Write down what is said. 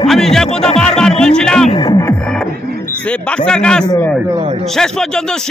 আমি যে কথা বারবার বলছিলাম, সে বাক্সার কাজ শেষ পর্যন্ত।